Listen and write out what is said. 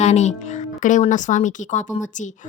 కానీ అక్కడే ఉన్న స్వామికి కోపం వచ్చి.